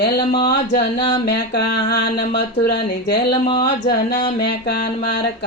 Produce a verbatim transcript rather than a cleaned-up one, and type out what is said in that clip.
જેલમાં જનમ્યા કાન, મથુરાની જેલમાં જનમ્યા કાન, મારા.